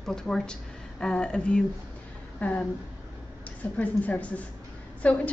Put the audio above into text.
But worth a view. So prison services. So in